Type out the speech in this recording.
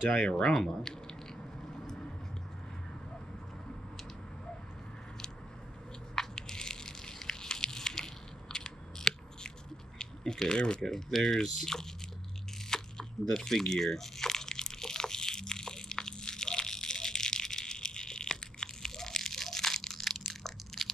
Diorama. Okay, there we go. There's the figure.